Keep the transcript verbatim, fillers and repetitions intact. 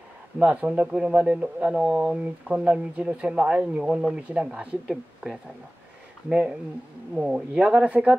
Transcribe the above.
まあそんな車での、あのこんな道の狭い日本の道なんか走ってくださいよ。ね、もう嫌がらせか。